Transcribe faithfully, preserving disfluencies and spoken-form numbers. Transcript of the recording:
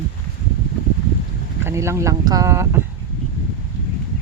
Kanilang langka.